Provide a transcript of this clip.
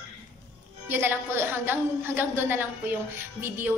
Yun na lang po, hanggang doon na lang po yung video.